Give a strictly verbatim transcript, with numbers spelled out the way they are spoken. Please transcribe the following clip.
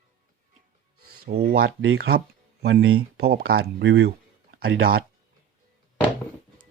สวัสดีครับ วันนี้พบกับการรีวิว Adidas.